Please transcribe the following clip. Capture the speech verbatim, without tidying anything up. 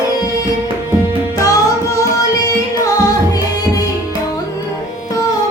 তব লীলা হেরি অন্ত।